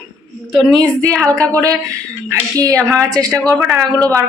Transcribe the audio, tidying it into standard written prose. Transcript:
তো নিচ দিয়ে হালকা করে আর কি ভাঙার চেষ্টা করবো টাকাগুলো বার।